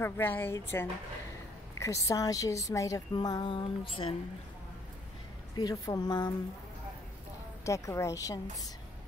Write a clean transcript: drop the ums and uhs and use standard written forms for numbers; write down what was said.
Parades and corsages made of mums and beautiful mum decorations.